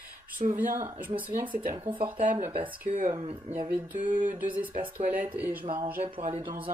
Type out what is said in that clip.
Je me souviens que c'était inconfortable parce que il y avait deux espaces toilettes et je m'arrangeais pour aller dans